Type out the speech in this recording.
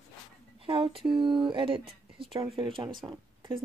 How to edit his drone footage on his phone. Because